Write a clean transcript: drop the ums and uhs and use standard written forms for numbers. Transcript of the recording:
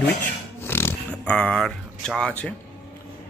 Sandwich আর চা আছে।